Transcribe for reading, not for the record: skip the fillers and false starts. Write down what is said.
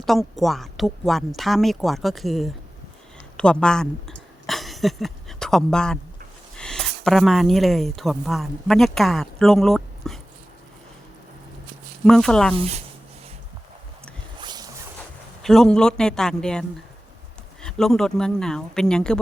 ต้องกวาดทุกวัน ถ้าไม่กวาดก็คือ ท่วมบ้าน ท่วมบ้าน ประมาณนี้เลย ท่วมบ้าน บรรยากาศโรงรถ เมืองฝรั่ง โรงรถในต่างแดน โรงรถเมืองหนาว เป็นหยังคือ